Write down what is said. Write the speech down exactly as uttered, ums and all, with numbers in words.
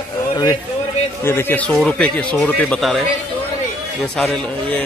अरे ये देखिए सौ रुपये के सौ रुपये बता रहे हैं ये सारे। ये।